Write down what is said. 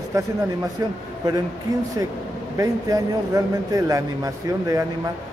Está haciendo animación, pero en 15, 20 años realmente la animación de Anima